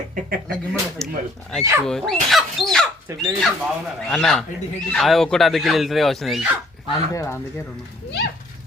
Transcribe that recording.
అన్న, గింబల్. అన్న, అది ఒక్కటి అర్ధ కిలో వెళ్తుంది కావచ్చు నాకు తెలిసి. అంతే, అందుకే రెండు.